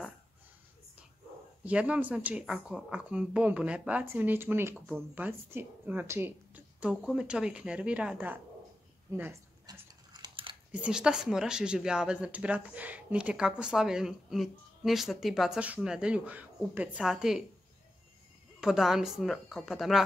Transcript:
Jednom, znači, ako mu bombu ne bacim, nećemo niku bombu baciti. Znači, toliko me čovjek nervira da, ne znam, ne znam. Mislim, šta se moraš iživljavati? Znači, brate, niti je kakvo slavlje, ništa ti bacaš u nedelju u 5 sati po dan, mislim, kao pada mrak.